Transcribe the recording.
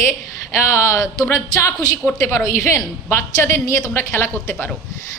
তোমরা যা খুশি করতে পারো, ইভেন বাচ্চাদের নিয়ে তোমরা খেলা করতে পারো।